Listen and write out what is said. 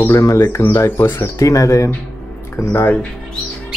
Problemele când ai păsări tinere, când ai